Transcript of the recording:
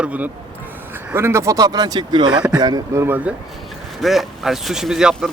Bunun. Önünde fotoğraf falan çektiriyorlar yani normalde. Ve hani sushimizi yaptırdık.